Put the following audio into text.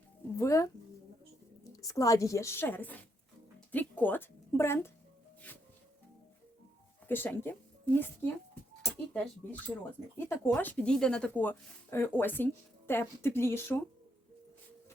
В складі є шерсть, трікот бренд, кишеньки місткі і теж більший розмір. І також підійде на таку осінь теплішу.